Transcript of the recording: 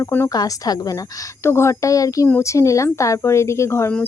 কোনো কাজ থাকবে না। তো ঘরটাই আর কি মুছে নিলাম। তারপর এদিকে ঘর।